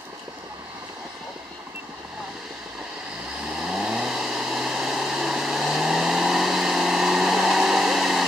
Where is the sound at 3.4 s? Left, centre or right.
Centre.